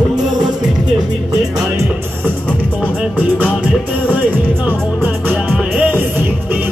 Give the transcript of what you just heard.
पीछे पीछे आए, हम तो हैं दीवाने तेरे ही ना होना जाए।